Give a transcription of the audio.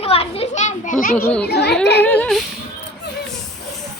వాడు చూసే అంతలా నీ మీద పడుతుంది.